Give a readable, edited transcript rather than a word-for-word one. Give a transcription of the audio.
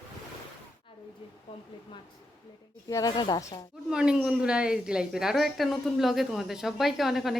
আর ওই যে পমফ্রেট মাছ। পেয়ারাটা ডাসা। গুড মর্নিং বন্ধুরা, এইচডি লাইফের আরও একটা নতুন ব্লগে তোমাদের সবাইকে অনেক অনেক।